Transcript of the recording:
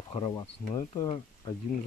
Хоровац, но это один из